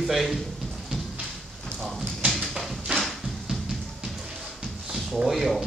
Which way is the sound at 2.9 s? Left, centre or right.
Right.